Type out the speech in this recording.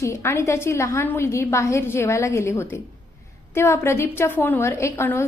आणि त्याची लहान मुलगी बाहेर जेवायला गेले होते. तेव्हा प्रदीपच्या फोनवर एक अनोळखी.